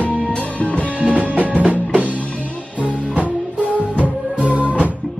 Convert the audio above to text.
(no speech)